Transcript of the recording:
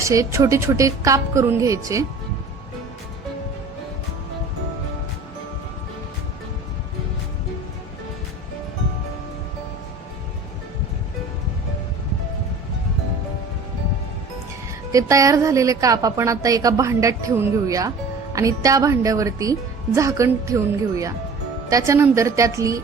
असे छोटे छोटे काप करून घ्यायचे. ते तयार झालेले काप आपण आता एका भांड्यात ठेवून घेऊया आणि त्या भांड्यावरती झाकण ठेवून घेऊया. त्याच्यानंतर त्यातली